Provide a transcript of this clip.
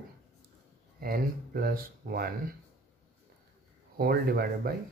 N plus 1 whole divided by